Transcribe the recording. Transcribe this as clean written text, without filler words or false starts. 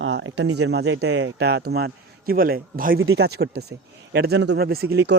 একটা নিজের মাঝে এটা একটা তোমার কি বলে ভয়ভীতি কাজ করতেছে। এটার জন্য তোমরা বেসিক্যালি।